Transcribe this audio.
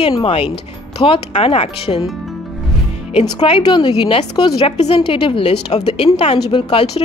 And mind, thought and action. Inscribed on the UNESCO's representative list of the intangible cultural